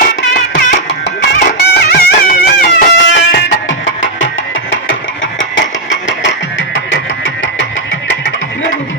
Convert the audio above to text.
(no speech)